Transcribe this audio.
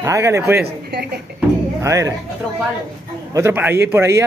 Hágale pues. A ver. Otro palo. Otro ahí, por ahí.